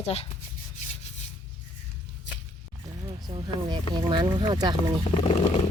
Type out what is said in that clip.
จ้ะ สองหางแรกแหกมันของเฮาจ้ะมื้อนี้